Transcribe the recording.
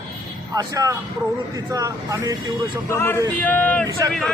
अशा प्रवृत्तीचा आम्ही तीव्र शब्दामध्ये निषेध करतो.